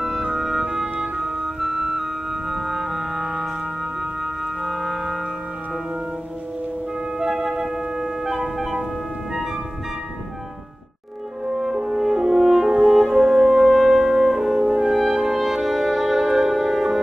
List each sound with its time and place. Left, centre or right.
0.0 s music: centre
7.2 s music: centre
11.4 s french horn: centre
12.9 s brass instrument: centre
14.6 s music: right
15.0 s music: centre